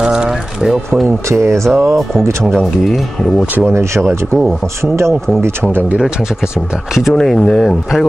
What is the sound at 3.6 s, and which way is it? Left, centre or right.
Speech, right.